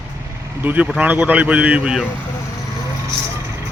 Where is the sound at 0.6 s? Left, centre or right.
Right.